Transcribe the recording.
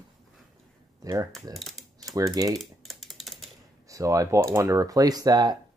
There, the square gate. So I bought one to replace that.